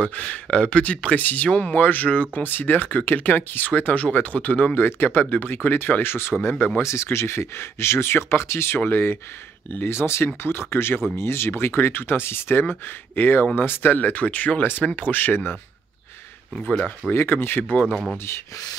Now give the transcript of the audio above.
Petite précision, moi je considère que quelqu'un qui souhaite un jour être autonome doit être capable de bricoler, de faire les choses soi-même. Ben moi c'est ce que j'ai fait. Je suis reparti sur les anciennes poutres que j'ai remises, j'ai bricolé tout un système et on installe la toiture la semaine prochaine. Donc voilà, vous voyez comme il fait beau en Normandie.